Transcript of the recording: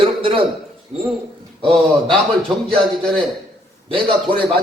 여러분들은 남을 정죄하기 전에 내가 돌에.